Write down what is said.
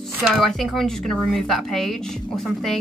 So I think I'm just gonna remove that page or something.